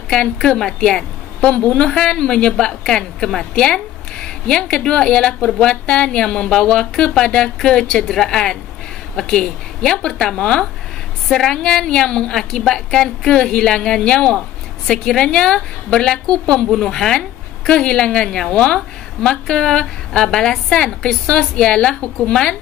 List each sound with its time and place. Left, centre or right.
0.1 s a woman's voice: centre